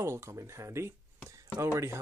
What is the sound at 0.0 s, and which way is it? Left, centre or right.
Speech, right.